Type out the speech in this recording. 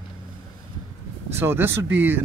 So this would be